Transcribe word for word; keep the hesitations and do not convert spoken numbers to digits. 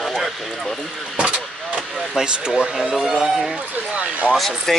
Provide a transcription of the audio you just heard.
There, buddy. Nice door handle we got here. Awesome. Thank